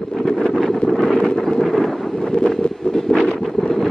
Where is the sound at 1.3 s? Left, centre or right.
Centre.